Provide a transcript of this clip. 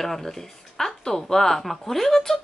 ランドです。あとは、まあ、これはちょっ